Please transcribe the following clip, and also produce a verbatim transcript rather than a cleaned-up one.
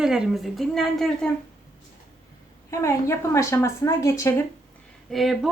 Pidelerimizi dinlendirdim. Hemen yapım aşamasına geçelim. Ee, bu